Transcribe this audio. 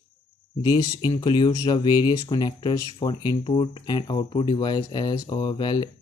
This includes the various connectors for input and output device as well.